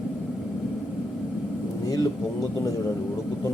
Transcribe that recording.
నీళ్లు పొంగుతున్నాయి చూడండి, ఉడుకుతున్నాయి.